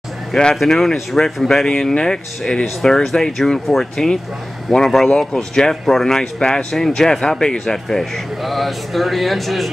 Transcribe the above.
Good afternoon, it's Rick from Betty and Nick's. It is Thursday, June 14th. One of our locals, Jeff, brought a nice bass in. Jeff, how big is that fish? It's 30 inches.